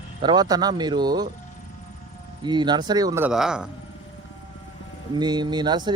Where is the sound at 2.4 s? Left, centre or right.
Centre.